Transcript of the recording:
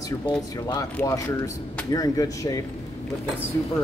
Your bolts, your lock washers, you're in good shape with this super